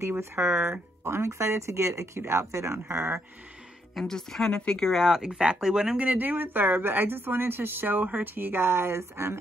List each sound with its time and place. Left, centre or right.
0.0 s speech: right
4.0 s a woman's voice: centre
4.9 s speech: centre
5.3 s speech: centre
5.9 s a woman's voice: right